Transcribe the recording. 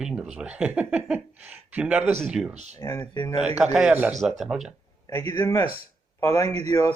Bilmiyoruz. Filmlerde izliyoruz. Yani filmlerde Kaka yerler zaten hocam. Ya gidilmez. Paran gidiyor.